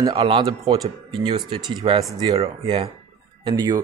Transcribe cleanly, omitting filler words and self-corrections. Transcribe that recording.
And another port being used ttyS0, yeah. And you